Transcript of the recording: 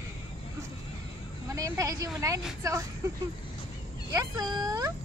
મને એમ થાય છે હું નાની જ છું. યસુ.